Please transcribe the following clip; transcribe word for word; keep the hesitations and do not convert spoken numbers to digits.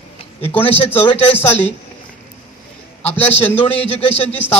एकोणीसशे चौवेचाळीस साली आपल्या शेंदुर्णी एज्युकेशनची स्थापना.